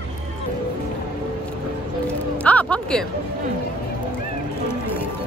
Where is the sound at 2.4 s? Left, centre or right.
Centre.